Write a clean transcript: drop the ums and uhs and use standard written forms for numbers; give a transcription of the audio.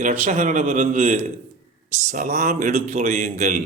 இரட்சகனிடமிருந்து சலாம் எடுத்துரையுங்கள்.